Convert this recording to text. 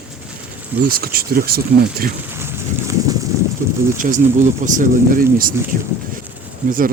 Близько 400 метрів. Тут величезне було поселення ремісників. Ми зараз